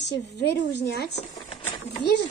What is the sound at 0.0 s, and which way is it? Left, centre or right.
Speech, left.